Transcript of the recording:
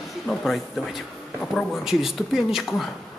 Ну, давайте попробуем через ступенечку.